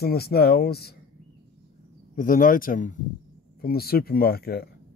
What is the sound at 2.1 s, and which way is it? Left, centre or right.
Speech, left.